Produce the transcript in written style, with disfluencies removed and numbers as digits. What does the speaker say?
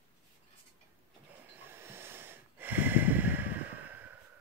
(no speech)